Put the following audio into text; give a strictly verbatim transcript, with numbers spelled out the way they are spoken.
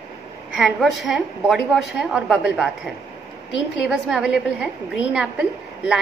Hand wash है, body wash है और बबल बाथ है। तीन फ्लेवर्स में अवेलेबल है, ग्रीन एप्पल,